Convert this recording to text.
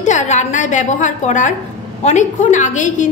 এটা রান্নায় ব্যবহার করার অনেকক্ষণ আগেই কিন্তু।